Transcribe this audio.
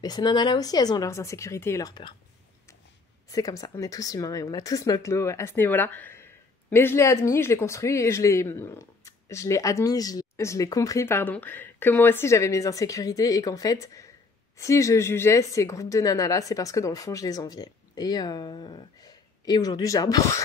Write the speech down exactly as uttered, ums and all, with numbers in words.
Mais ces nanas-là aussi, elles ont leurs insécurités et leurs peurs. C'est comme ça, on est tous humains et on a tous notre lot à ce niveau-là. Mais je l'ai admis, je l'ai construit et je l'ai, je l'ai admis, je, je l'ai compris, pardon, que moi aussi j'avais mes insécurités et qu'en fait, si je jugeais ces groupes de nanas-là, c'est parce que dans le fond, je les enviais. Et, euh... et aujourd'hui, j'arbore.